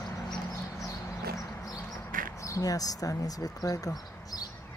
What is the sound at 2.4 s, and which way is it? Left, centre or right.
Speech, left.